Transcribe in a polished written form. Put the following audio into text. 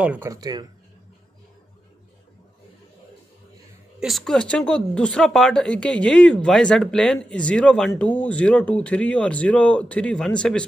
Solve करते हैं इस क्वेश्चन को। दूसरा पार्ट कि यही YZ plane 0 1 2 0 2 3 और 0 3 1 से भी।